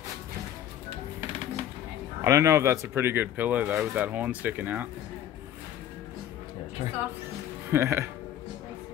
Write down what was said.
I don't know if that's a pretty good pillow though, with that horn sticking out. Yeah, soft.